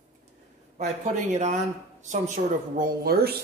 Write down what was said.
by putting it on some sort of rollers.